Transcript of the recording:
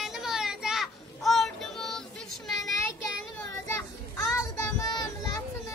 Mənim olacaq, ordumuz düşmənə qənim olacaq. Ağdamım, Laçınım.